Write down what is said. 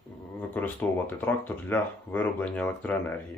Використовувати трактор для вироблення електроенергії.